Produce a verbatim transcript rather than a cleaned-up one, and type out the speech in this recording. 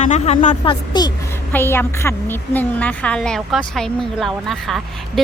นะคะน็อตพลาสติกพยายามขันนิดนึงนะคะ แล้วก็ใช้มือเรานะคะ